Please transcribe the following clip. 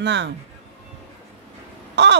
Now. Ọ.